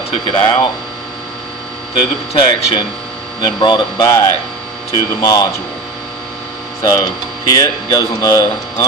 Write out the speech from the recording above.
Took it out through the protection, then brought it back to the module. So hit goes on the